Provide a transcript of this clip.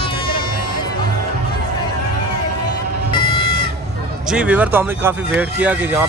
जी Weaver, तो हमने काफ़ी वेट किया कि यहाँ।